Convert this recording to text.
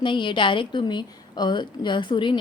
नाही आहे, डायरेक्ट तुम्ही सुरीने.